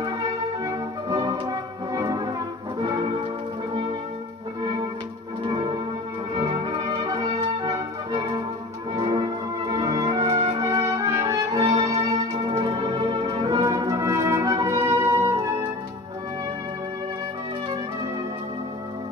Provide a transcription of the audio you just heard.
(no speech)